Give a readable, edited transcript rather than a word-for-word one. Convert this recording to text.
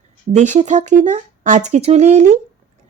দেশে থাকলি না, আজকে চলে এলি?